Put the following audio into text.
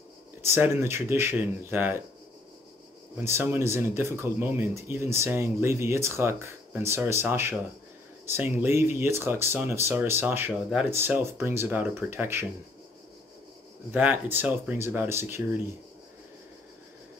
It's said in the tradition that when someone is in a difficult moment, even saying Levi Yitzchak ben Sarah Sasha, saying Levi Yitzchak son of Sarah Sasha, that itself brings about a protection. That itself brings about a security.